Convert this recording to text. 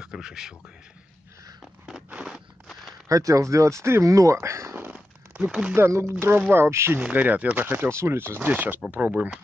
Крыша щелкает. Хотел сделать стрим, но... Ну куда? Ну дрова вообще не горят. Я-то хотел с улицы. Здесь сейчас попробуем.